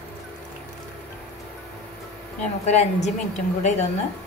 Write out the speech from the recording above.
നമുക്കൊരു 5 മിനിറ്റും കൂടെ ഇതൊന്ന്